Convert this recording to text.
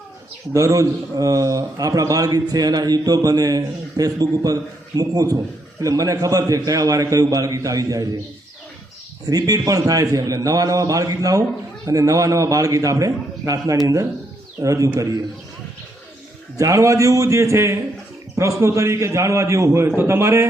દરરોજ આપણા બાળગીત છે એના યુટ્યુબ અને ફેસબુક ઉપર મૂકું છું, એટલે મને ખબર છે કયા વારે કયું બાળગીત આવી જાય છે, રિપીટ પણ થાય છે. એટલે નવા નવા બાળગીત લાવો અને નવા નવા બાળગીત આપણે પ્રાર્થનાની અંદર રજૂ કરીએ. જાણવા જેવું જે છે, પ્રશ્નો તરીકે જાણવા જેવું હોય તો તમારે.